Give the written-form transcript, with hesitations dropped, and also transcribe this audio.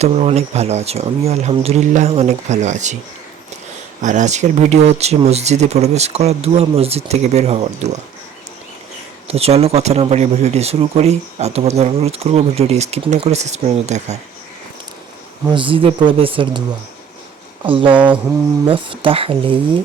তোমরা অনেক ভালো আছো। আমিও আলহামদুলিল্লাহ অনেক ভালো আছি। আর আজকের ভিডিও হচ্ছে মসজিদে প্রবেশ করার দোয়া, মসজিদ থেকে বের হওয়ার দোয়া। তো চলো কথা না বাড়িয়ে ভিডিওটি শুরু করি। আর তোমাদের অনুরোধ করবো ভিডিওটি স্কিপ না করে শেষ পর্যন্ত দেখা। মসজিদে প্রবেশের দোয়া। আল্লাহুম্মা ফতাহ লি।